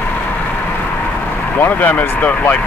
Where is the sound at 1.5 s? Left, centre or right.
Left.